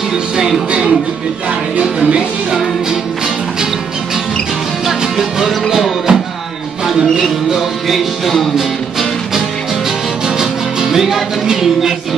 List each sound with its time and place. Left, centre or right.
0.7 s music: right
4.8 s music: centre
7.9 s music: centre
10.2 s music: centre